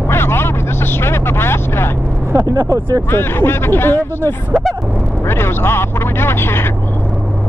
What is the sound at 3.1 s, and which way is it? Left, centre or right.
Speech, left.